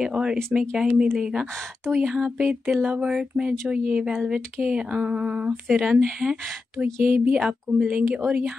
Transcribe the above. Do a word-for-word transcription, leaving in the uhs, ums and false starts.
और इसमें क्या ही मिलेगा। तो यहाँ पे तिल्ला वर्क में जो ये वेलवेट के फिरन हैं तो ये भी आपको मिलेंगे। और यहाँ।